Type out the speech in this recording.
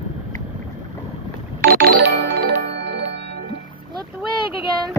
Flip the wig again.